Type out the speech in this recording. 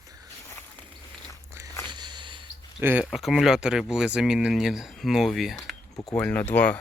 Акумулятори були замінені нові буквально 2.